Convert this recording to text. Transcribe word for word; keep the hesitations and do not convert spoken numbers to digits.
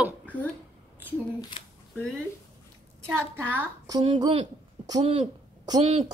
그 중을 쳐다 궁궁 궁 궁.